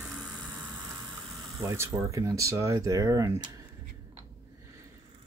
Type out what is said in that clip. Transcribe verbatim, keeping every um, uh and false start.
Lights working inside there, and